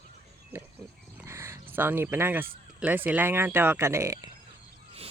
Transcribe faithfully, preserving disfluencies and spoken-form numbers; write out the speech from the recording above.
เช้านี้ป้านางก็เลยสิรายงานแต่ว่าก็ได้